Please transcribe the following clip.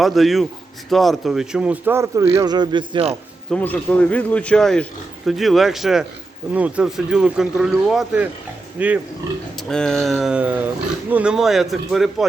Даю стартовий. Чому стартовий, я вже об'ясняв. Тому що коли відлучаєш, тоді легше, ну, це все діло контролювати і ну, немає цих перепадів.